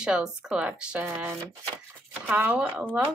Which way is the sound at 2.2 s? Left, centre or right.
Right.